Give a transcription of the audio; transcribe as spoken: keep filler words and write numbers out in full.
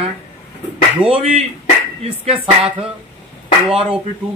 जो भी इसके साथ O R O P to.